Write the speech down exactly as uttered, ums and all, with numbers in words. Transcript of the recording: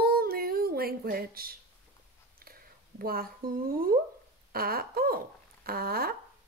New language. Wahoo, ah, oh, ah.